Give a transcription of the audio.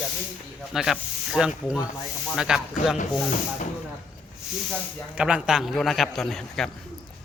นะครับ เครื่องปรุงนะครับ เครื่องปรุง กำลังตั้งอยู่นะครับตอนนี้นะครับ